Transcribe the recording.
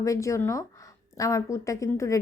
জন্য আমার পুরটা কিন্তু রেডি।